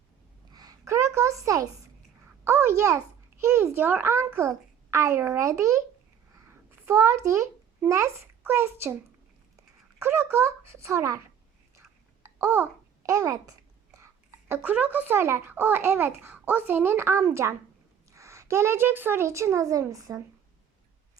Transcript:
Croco says, "Oh yes, he is your uncle. Are you ready for the next question?" Croco sorar. O, evet. Croco söyler. O evet, o senin amcan. Gelecek soru için hazır mısın?